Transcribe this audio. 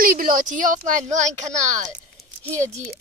Liebe Leute, hier auf meinem neuen Kanal. Hier die